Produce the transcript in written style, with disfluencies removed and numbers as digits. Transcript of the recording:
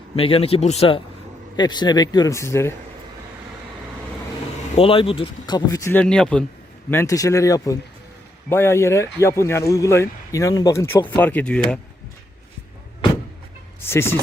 Megane 2 Bursa. Hepsine bekliyorum sizleri. Olay budur. Kapı fitillerini yapın. Menteşeleri yapın. Bayağı yere yapın yani, uygulayın. İnanın bakın çok fark ediyor ya. Sessiz.